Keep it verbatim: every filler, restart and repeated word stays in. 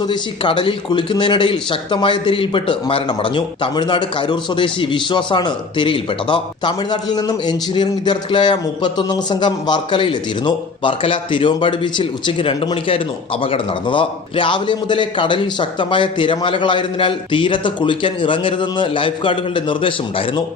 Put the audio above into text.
സ്വദേശി കടലിൽ കുളിക്കുന്നതിനിടയിൽ ശക്തമായ തിരയിൽപ്പെട്ട് മരണമടഞ്ഞു. തമിഴ്നാട് കരൂർ സ്വദേശി വിശ്വാസാണ് തിരയിൽപ്പെട്ടത്. തമിഴ്നാട്ടിൽ നിന്നും എഞ്ചിനീയറിംഗ് വിദ്യാർത്ഥികളായ മുപ്പത്തൊന്നംഗ സംഘം വർക്കലയിലെത്തിയിരുന്നു. വർക്കല തിരുവമ്പാടി ബീച്ചിൽ ഉച്ചയ്ക്ക് രണ്ടു മണിക്കായിരുന്നു അപകടം നടന്നത്. രാവിലെ മുതലേ കടലിൽ ശക്തമായ തിരമാലകളായിരുന്നതിനാൽ തീരത്ത് കുളിക്കാൻ ഇറങ്ങരുതെന്ന് ലൈഫ് ഗാർഡുകളുടെ നിർദ്ദേശമുണ്ടായിരുന്നു.